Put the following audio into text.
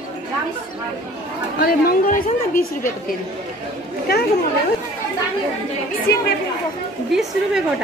अरे महँगो रहेछ नि त 20 रुपियाँ त फेरि। कहाँको महँगो? 20 रुपियाँ गोटा।